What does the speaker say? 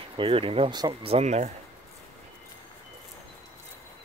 We already know something's in there.